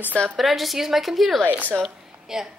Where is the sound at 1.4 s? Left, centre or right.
Right.